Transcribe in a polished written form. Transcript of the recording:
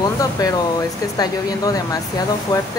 Pero es que está lloviendo demasiado fuerte.